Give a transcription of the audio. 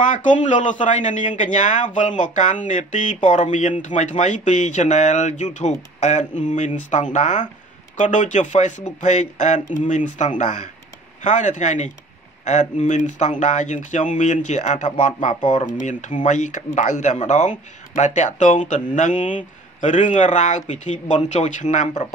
វាគមន៍លោកលោកស្រីអ្នកនាងកញ្ញាវិលមកកាន់នាទីព័ត៌មានថ្មីថ្មីពី Channel YouTube Admin Standard ក៏ដូចជា Facebook Page Admin Standard។ ហើយនៅថ្ងៃនេះ Admin Standard យើងខ្ញុំមានជាអត្ថបទបាទព័ត៌មានថ្មីក្តៅតែម្ដង ដែលតាក់ទងទៅនឹងរឿងរ៉ាវពិធីបុណ្យចូលឆ្នាំប្រ